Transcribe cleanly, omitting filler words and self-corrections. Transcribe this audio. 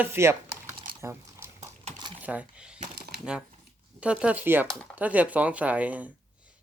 เสียบนะครับ สาย นะครับ ถ้าเสียบสองสาย